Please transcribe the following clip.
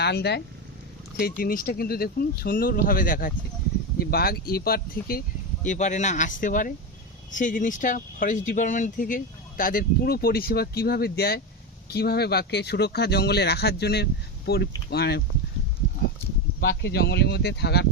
জাল দেয়, সেই জিনিসটা কিন্তু দেখুন সুন্দরভাবে দেখাচ্ছে যে বাঘ এপার থেকে এপারে না আসতে পারে, সেই জিনিসটা ফরেস্ট ডিপার্টমেন্ট থেকে তাদের পুরো পরিষেবা কিভাবে দেয়, কিভাবে বাঘকে সুরক্ষা জঙ্গলে রাখার জন্যে মানে বাঘকে জঙ্গলের মধ্যে থাকার।